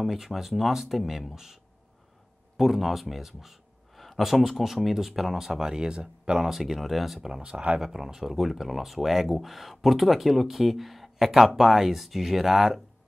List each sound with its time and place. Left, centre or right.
0.0 s a man's voice: centre
6.5 s speech: centre
7.2 s speech: centre
7.8 s speech: centre